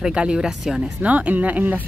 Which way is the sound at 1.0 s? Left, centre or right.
Centre.